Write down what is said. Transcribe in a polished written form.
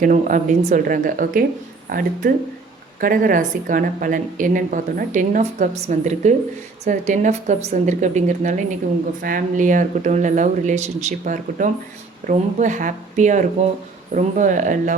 அப்படின்னு சொல்கிறாங்க. ஓகே, அடுத்து கடகராசிக்கான பலன் என்னன்னு பார்த்தோன்னா 10 ஆஃப் கப்ஸ் வந்திருக்கு. ஸோ அந்த 10 ஆஃப் கப்ஸ் வந்திருக்கு அப்படிங்கிறதுனால இன்றைக்கி உங்கள் ஃபேமிலியாக இருக்கட்டும், இல்லை லவ் ரிலேஷன்ஷிப்பாக இருக்கட்டும், ரொம்ப ஹாப்பியாக இருக்கும். ரொம்ப லவ்.